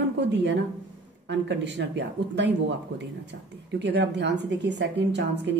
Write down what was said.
उनको दिया ना अनकंडीशनल प्यार, उतना ही वो आपको देना चाहते हैं। क्योंकि अगर आप ध्यान से देखिए सेकंड चांस के।